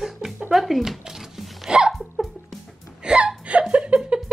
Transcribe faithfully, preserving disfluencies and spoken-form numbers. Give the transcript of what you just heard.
Смотри.